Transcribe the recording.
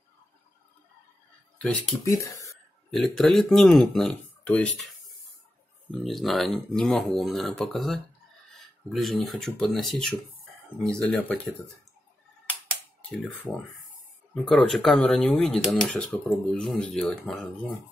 То есть кипит. Электролит не мутный. То есть, ну, не знаю, не могу вам, наверное, показать. Ближе не хочу подносить, чтобы не заляпать этот телефон. Ну, короче, камера не увидит. А ну, сейчас попробую зум сделать. Может, зум.